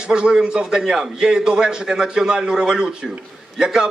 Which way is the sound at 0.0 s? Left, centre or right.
Right.